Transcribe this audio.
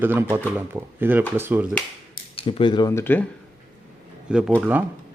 பார்த்துடலாம். இப்போது இதில் ப்ளஸ் வருது. இப்போ இதில் வந்துட்டு இதை போடலாம்.